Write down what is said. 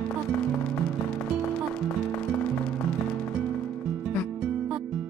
うん。